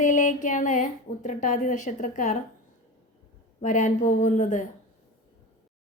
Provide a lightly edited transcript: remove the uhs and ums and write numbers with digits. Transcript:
ലേക്കാണ് ഉത്രട്ടാതി നക്ഷത്രക്കാർ വരാൻ പോകുന്നത്.